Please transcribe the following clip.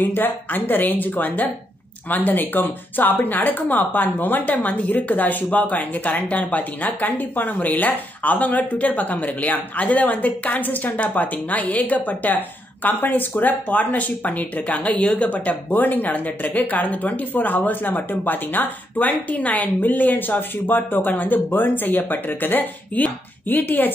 அப்படின்ற அந்த ரேஞ்சுக்கு வந்து நிற்கும். ஸோ அப்படி நடக்குமா அப்பா அந்த மொமெண்டம் வந்து இருக்குதா ஷிபா காயினுக்கு கரண்டான்னு பார்த்தீங்கன்னா கண்டிப்பான முறையில் அவங்களோட ட்விட்டர் பக்கம் இருக்கு இல்லையா, அதில் வந்து கன்சிஸ்டண்டாக பார்த்தீங்கன்னா ஏகப்பட்ட கம்பெனிஸ் கூட பார்ட்னர்ஷிப் பண்ணிட்டு இருக்காங்க. ஏகப்பட்ட பேர்னிங் நடந்துட்டு இருக்கு. கடந்த 24 ஹவர்ஸ்ல மட்டும் பாத்தீங்கன்னா 29 millions of Shiba token வந்து பேர்ன் செய்யப்பட்டிருக்குது. ETH.